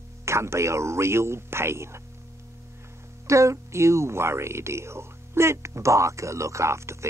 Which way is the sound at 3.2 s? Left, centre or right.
Right.